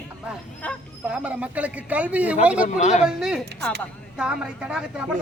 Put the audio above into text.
அம்மா, பாமர மக்களுக்கு கல்வியை ஓதக்கூடியவள் நீ. ஆமா. தாமரை தடாகத்தில்.